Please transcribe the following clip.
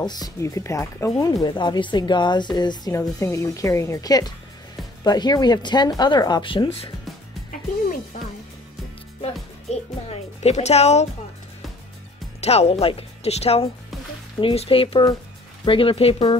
Else you could pack a wound with. Obviously, gauze is, you know, the thing that you would carry in your kit. But here we have 10 other options. I think you mean 5. No, 8, 9. Paper towel, towel, like dish towel, newspaper, regular paper.